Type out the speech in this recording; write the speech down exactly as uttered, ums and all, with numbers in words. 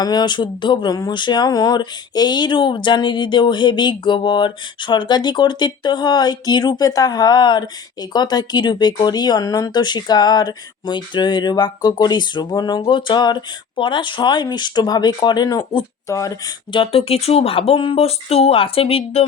অমেয় শুদ্ধ ব্রহ্ম সে অমর, এই রূপ জানি হৃদে হে বিজ্ঞবর। স্বর্গাদি কর্তৃত্ব হয় কি রূপে তাহার, এ কথা কিরূপে করি অনন্ত স্বীকার। মৈত্রেয়ের বাক্য করি শ্রবণ গোচর, পরাশয় মিষ্টভাবে করেন উত্তর। যত কিছু ভাবম বস্তু আছে বিদ্যমান।